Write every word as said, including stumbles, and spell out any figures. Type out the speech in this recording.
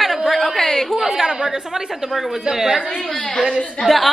Got a bur- okay, who else got a burger? Somebody said the burger was good. The burger was good as fuck. The